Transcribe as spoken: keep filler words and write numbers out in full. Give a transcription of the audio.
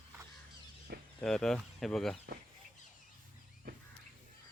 तर हे बघा.